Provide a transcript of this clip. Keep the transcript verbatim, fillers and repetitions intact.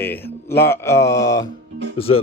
La, uh, is it?